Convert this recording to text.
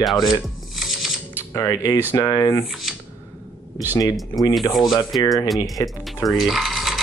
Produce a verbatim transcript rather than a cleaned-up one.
Doubt it. All right, ace nine. We just need, we need to hold up here, and he hit the three.